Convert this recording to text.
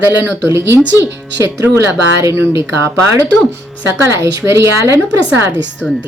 తొలగించి శత్రువుల బారి నుండి కాపాడుతూ సకల ఐశ్వర్యాలను ప్రసాదిస్తుంది.